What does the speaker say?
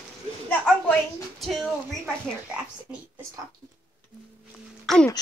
Now I'm going to read my paragraphs and eat this Taki. I'm not.